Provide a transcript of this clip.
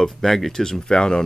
Of magnetism found on